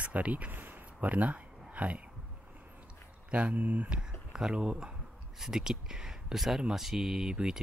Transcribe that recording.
Sekali warna. Hai. Dan kalau sedikit besar masih begitu.